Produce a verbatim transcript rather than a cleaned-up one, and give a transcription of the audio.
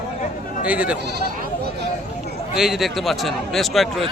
এই যে দেখুন, এই যে দেখতে পাচ্ছেন বেশ কয়েকটি রয়েছে।